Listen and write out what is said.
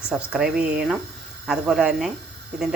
Subscribe ചെയ്യണം. അതുപോലെ തന്നെ ഇതിന്റെ.